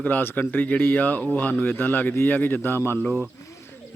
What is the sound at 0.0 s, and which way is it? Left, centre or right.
A man's voice, left.